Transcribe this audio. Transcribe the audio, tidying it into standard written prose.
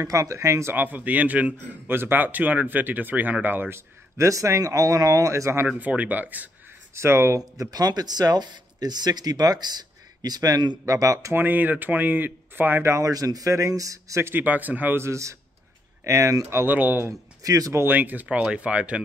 Pump that hangs off of the engine was about $250 to $300. This thing, all in all, is 140 bucks. So the pump itself is 60 bucks. You spend about $20 to $25 in fittings, 60 bucks in hoses, and a little fusible link is probably $5-10.